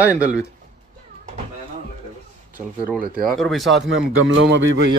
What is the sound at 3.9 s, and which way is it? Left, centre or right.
Speech, right.